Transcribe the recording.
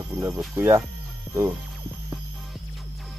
Bunda bosku ya. Tuh.